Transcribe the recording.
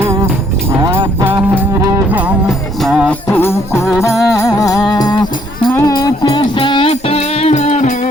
సాటి కూడా నీకు సాటెవరు.